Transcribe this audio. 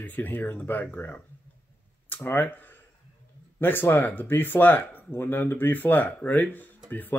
You can hear in the background. All right. Next line, the B flat. Going down to B flat. Ready? B flat.